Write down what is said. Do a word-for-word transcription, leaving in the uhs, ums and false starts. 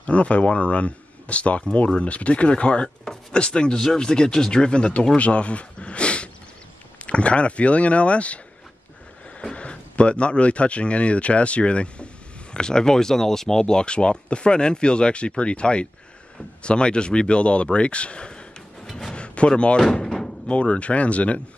I don't know if I want to run the stock motor in this particular car. This thing deserves to get just driven the doors off of. I'm kind of feeling an L S, but not really touching any of the chassis or anything, because I've always done all the small block swap. The front end feels actually pretty tight, so I might just rebuild all the brakes, put a modern motor and trans in it.